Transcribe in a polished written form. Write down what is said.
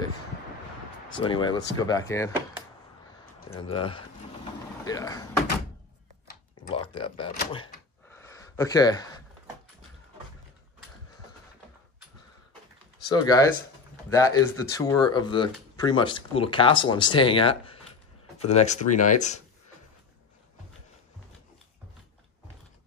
So anyway, let's go back in and yeah, lock that bad boy. Okay. So guys, that is the tour of the pretty much little castle I'm staying at for the next 3 nights.